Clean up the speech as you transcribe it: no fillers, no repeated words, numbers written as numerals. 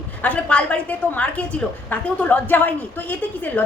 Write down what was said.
আসলে পালবাড়িতে তো মার খেয়েছিল, তাতেও তো লজ্জা হয়নি, তো এতে কিসের লজ্জা?